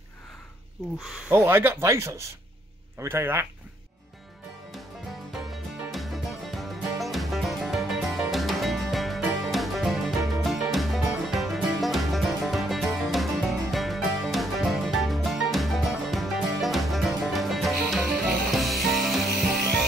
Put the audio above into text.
Oof. Oh, I got vices. Let me tell you that.